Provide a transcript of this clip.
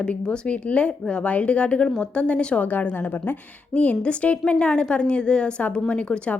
Big boss വീട്ടിലെ wild കാർഡുകൾ മൊത്തം തന്നെ ശോകമാണെന്നാണ് പറഞ്ഞത്. നീ എന്ത് സ്റ്റേറ്റ്മെൻറ്റാണ് പറഞ്ഞത് സാബുമോനെ കുറിച്ച്?